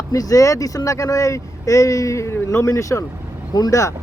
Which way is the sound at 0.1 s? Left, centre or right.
Left.